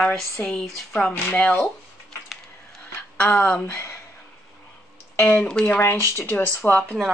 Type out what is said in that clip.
I received from Mel, and we arranged to do a swap, and then